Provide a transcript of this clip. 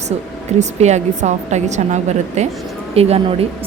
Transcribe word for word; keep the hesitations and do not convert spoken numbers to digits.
ಕ್ರಿಸ್ಪಿಯಾಗಿ, ಸಾಫ್ಟಾಗಿ ಚೆನ್ನಾಗಿ ಬರುತ್ತೆ. ಈಗ ನೋಡಿ.